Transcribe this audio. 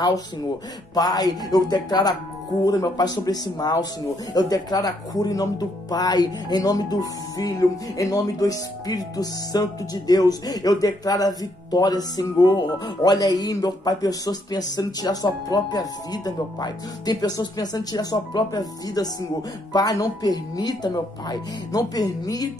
Senhor. Pai, eu declaro a cura, meu Pai, sobre esse mal, Senhor. Eu declaro a cura em nome do Pai, em nome do Filho, em nome do Espírito Santo de Deus. Eu declaro a vitória, Senhor. Olha aí, meu Pai, pessoas pensando em tirar sua própria vida, meu Pai. Tem pessoas pensando em tirar sua própria vida, Senhor. Pai, não permita, meu Pai. Não permita.